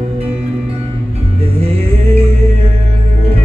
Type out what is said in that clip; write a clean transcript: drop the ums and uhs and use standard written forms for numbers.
There.